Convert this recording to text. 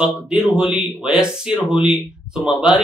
ఫక్దిర్హు లీ వయస్సిర్హు లీ.